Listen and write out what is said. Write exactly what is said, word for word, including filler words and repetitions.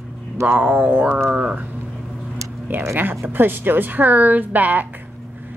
Roar. Yeah, we're gonna have to push those hairs back.